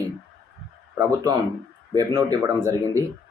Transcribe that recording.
ప్రభుత్వం web note ఇవ్వడం జరిగింది.